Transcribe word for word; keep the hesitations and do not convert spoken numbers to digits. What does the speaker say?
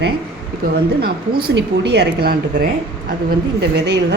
இப்போ வந்து நான் பூசணி பொடி அரைக்கலான் இருக்கிறேன். அது வந்து இந்த விதையில தான்.